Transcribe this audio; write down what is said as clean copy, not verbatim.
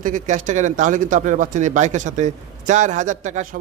থেকে ক্যাশ টাকা নেন, তাহলে কিন্তু আপনারা পাচ্ছেন এই বাইকের সাথে 4000 টাকা।